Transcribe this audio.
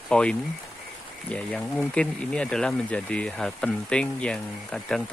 poin ya yang mungkin ini adalah menjadi hal penting yang kadang.